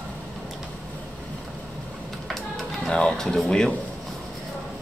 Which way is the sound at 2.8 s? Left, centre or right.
Centre.